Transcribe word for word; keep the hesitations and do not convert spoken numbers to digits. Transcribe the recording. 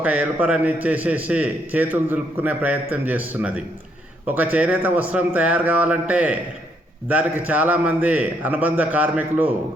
ఒక హెల్పర్ అని ఇచ్చేసేసి చేతులు దులుపుకునే ప్రయత్నం చేస్తున్నది. ఒక చేనేత వస్త్రం తయారు కావాలంటే దానికి చాలామంది అనుబంధ కార్మికులు.